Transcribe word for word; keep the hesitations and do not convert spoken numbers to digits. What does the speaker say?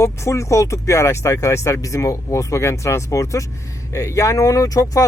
O full koltuk bir araçtı arkadaşlar bizim o Volkswagen Transporter. E, yani onu çok fazla